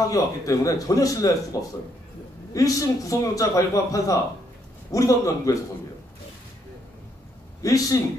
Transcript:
왔기 때문에 전혀 신뢰할 수가 없어요. 1심 구속영장 발부한 판사 우리법연구회 소속이에요. 1심,